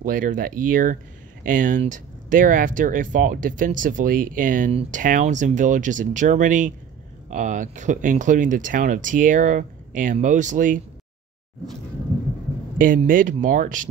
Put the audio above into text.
Later that year, and thereafter it fought defensively in towns and villages in Germany, including the town of Tierra and Moseley. In mid-March